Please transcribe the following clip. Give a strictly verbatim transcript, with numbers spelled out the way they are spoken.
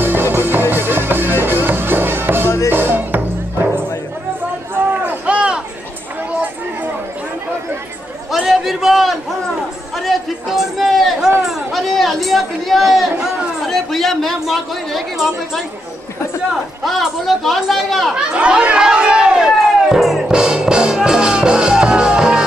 हाँ। अरे बीरबल, अरे चित्तौड़ में, अरे हलिया खलिया है। अरे भैया मैं माँ कोई रहेगी वहाँ पे कहीं। अच्छा। हाँ बोलो कौन लाएगा?